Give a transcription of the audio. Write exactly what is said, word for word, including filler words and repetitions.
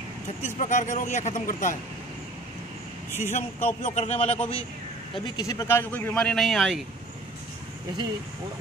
छत्तीस प्रकार के रोग यह खत्म करता है। शीशम का उपयोग करने वाले को भी कभी किसी प्रकार की कोई बीमारी नहीं आएगी। ऐसी।